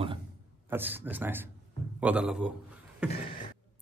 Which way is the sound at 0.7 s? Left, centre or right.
Centre.